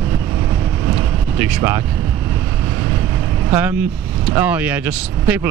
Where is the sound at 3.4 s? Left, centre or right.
Centre.